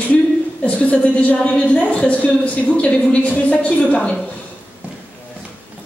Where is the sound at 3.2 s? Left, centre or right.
Left.